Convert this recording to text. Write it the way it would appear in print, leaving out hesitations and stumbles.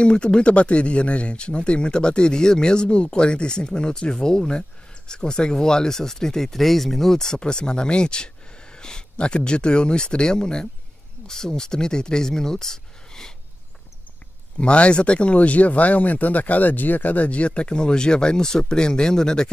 Muita bateria, né, gente? Não tem muita bateria, mesmo 45 minutos de voo, né? Você consegue voar ali os seus 33 minutos aproximadamente. Acredito eu no extremo, né? Uns 33 minutos. Mas a tecnologia vai aumentando a cada dia, a cada dia a tecnologia vai nos surpreendendo, né? Daqui